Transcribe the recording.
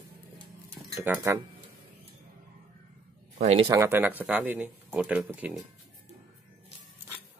Dengarkan. Nah, ini sangat enak sekali nih model begini.